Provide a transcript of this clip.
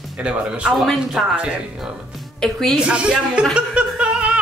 Elevare verso aumentare. L'alto. Sì, E qui abbiamo una...